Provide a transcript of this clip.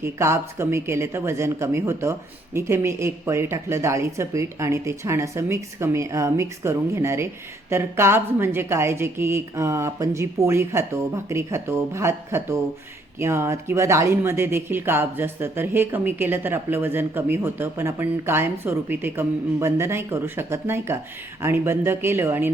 की कार्ब्स कमी केले तर वजन कमी होतं. इथे मी एक पळी टाकलं डाळीचं पीठ आणि ते छान असं मिक्स करून घेणार आहे. तर कार्ब्स म्हणजे काय, जे की आपण जी पोळी खातो, भाकरी खातो, भात खातो किंवा डाळींमध्ये देखील कार्ब्स असतं. तर हे कमी केलं तर आपलं वजन कमी होतं, पण आपण कायमस्वरूपी ते बंद नाही करू शकत, नाही का? आणि बंद केलं आणि